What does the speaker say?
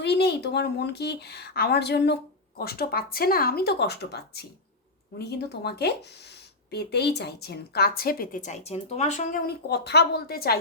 নেই? তোমার মন কি আমার জন্য কষ্ট পাচ্ছে না? আমি তো কষ্ট পাচ্ছি। উনি কিন্তু তোমাকে পেতেই চাইছেন, কাছে পেতে চাইছেন, তোমার সঙ্গে উনি কথা বলতে চাইছেন।